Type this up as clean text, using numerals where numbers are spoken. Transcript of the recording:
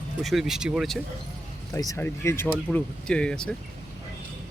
প্রচুর বৃষ্টি পড়েছে, তাই চারিদিকে জল পুরো ভর্তি হয়ে গেছে।